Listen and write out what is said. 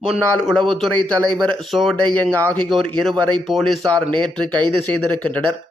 முன்னாள் உளவுத்துறை தலைவர் சோடேயங் ஆகியோர் இருவரை போலீசார் நேற்று கைது செய்திருக்கின்றனர்.